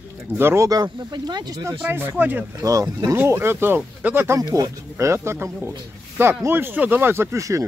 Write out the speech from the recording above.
Дорога. Вы понимаете, что происходит? А, ну, это компот. Это компот. Так, ну и все, давай заключение.